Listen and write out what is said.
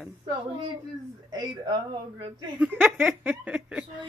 So he just ate a whole grilled cheese.